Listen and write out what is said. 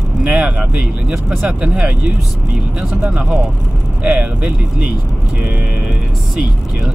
Nära bilen. Jag skulle säga att den här ljusbilden som denna har är väldigt lik Zeekr.